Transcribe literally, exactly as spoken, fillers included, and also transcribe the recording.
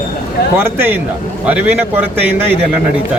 ಕೊರತೆಯಿಂದ, ಅರಿವಿನ ಕೊರತೆಯಿಂದ ಇದೆಲ್ಲ ನಡೀತಾ.